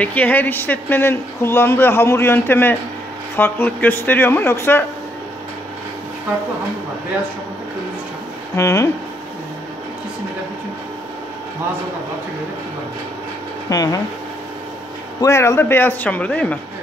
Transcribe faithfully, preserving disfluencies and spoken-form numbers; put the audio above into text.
Peki her işletmenin kullandığı hamur yöntemi farklılık gösteriyor mu yoksa? İki farklı hamur var. Beyaz çamur ve kırmızı çamur. Hı hı. Ee, İkisini de bütün mağazalarda, atölyede kullanıyor. Hı hı. Bu herhalde beyaz çamur değil mi?